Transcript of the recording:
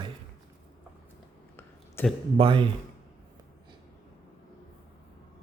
7 ใบ